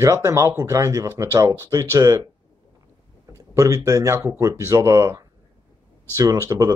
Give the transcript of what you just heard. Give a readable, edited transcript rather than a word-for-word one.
Играта е малко грайнди в началото, тъй че първите няколко епизода сигурно ще бъдат.